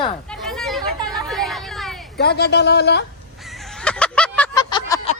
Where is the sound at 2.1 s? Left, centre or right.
Left.